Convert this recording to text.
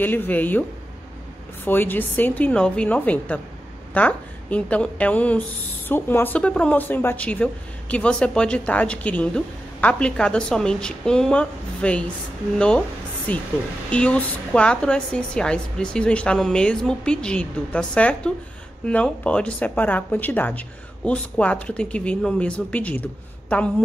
Ele veio, foi de R$ 109,90, tá? Então, é uma super promoção imbatível que você pode estar adquirindo, aplicada somente uma vez no ciclo. E os quatro essenciais precisam estar no mesmo pedido, tá certo? Não pode separar a quantidade. Os quatro tem que vir no mesmo pedido. Tá?